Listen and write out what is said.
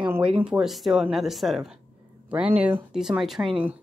I'm waiting for is still another set of brand new. These are my training.